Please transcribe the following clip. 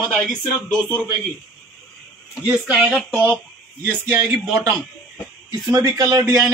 आएगी सिर्फ 200 रुपए की। ये इसका आएगा टॉप, ये इसकी आएगी बॉटम। इसमें भी कलर डिजाइन।